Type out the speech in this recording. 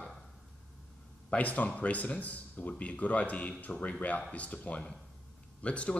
Based on precedence, it would be a good idea to reroute this deployment. Let's do a